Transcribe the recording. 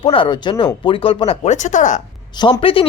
জন্য পরিকল্পনা করেছে তারা। সম্প্রতি।